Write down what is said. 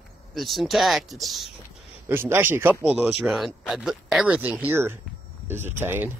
It's intact. There's actually a couple of those around. Everything here is Italian.